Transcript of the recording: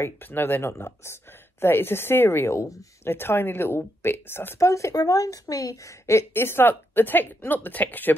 No, they're not nuts. It's a cereal. They're tiny little bits. I suppose it reminds me, it's like not the texture,